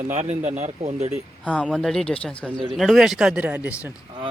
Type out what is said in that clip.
ನಾರಿನಿಂದ ನಾರ್ಕು 1 ಅಡಿ. ಹಾಂ, 1 ಅಡಿ ಡಿಸ್ಟೆನ್ಸ್. ನಡುವೆ ಎಷ್ಟು ಕಾದಿರ ಡಿಸ್ಟೆನ್ಸ್?